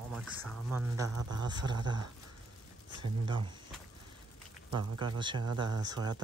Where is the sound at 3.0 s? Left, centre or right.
Centre.